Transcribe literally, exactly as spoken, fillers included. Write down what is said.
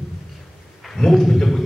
Может быть, какой-то.